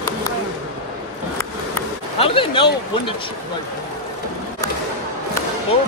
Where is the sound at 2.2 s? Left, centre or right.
Centre.